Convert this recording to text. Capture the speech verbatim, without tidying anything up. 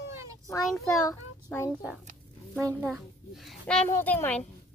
Mine fell. Mine fell. Mine fell. Now I'm holding mine.